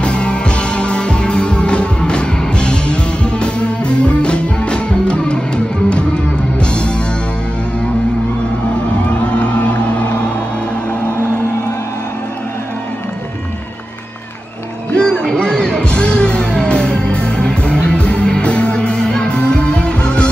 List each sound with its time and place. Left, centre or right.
0.0 s music: left
6.6 s music: left
9.4 s music: left
15.0 s music: left